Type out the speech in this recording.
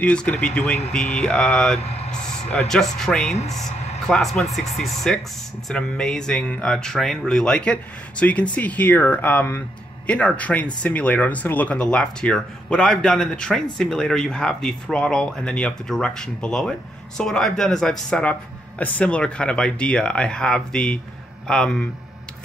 Is going to be doing the Just Trains Class 166. It's an amazing train, really like it. So you can see here in our train simulator, I'm just going to look on the left here. What I've done in the train simulator, you have the throttle and then you have the direction below it. So what I've done is I've set up a similar kind of idea. I have the